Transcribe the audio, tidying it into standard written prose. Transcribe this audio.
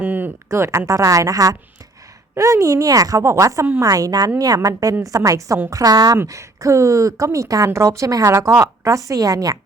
เกิดอันตรายนะคะ เรื่องนี้เนี่ยเขาบอกว่าสมัยนั้นเนี่ยมันเป็นสมัยสงคราม คือก็มีการรบใช่ไหมคะ แล้วก็รัสเซียเนี่ย